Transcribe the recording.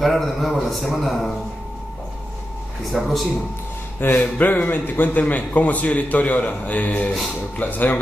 Encarar de nuevo la semana que se aproxima. Brevemente, cuéntenme cómo sigue la historia ahora. Salieron.